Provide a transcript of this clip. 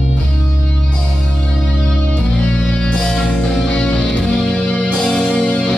(no speech)